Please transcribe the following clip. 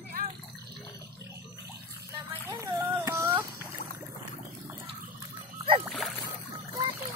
Namanya ngelolo.